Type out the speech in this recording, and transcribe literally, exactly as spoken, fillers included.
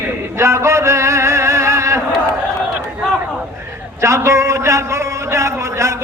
জাগো রে, জাগো জাগো জাগো জাগো।